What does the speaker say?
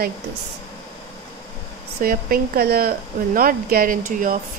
Like this. So your pink color will not get into your